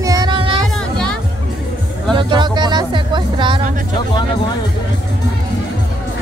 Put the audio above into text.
Yo creo que la secuestraron. Choco anda con ellos.